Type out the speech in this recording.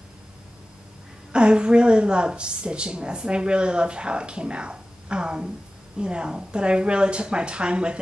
I really loved stitching this, and I really loved how it came out. You know, but I really took my time with